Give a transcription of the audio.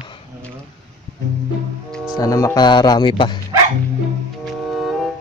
Sana makarami pa.